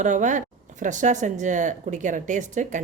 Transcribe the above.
ஃப்ரெஷ்ஷாக செஞ்ச குடிக்கிற டேஸ்ட்டு.